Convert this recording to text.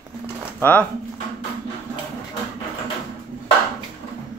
Ha?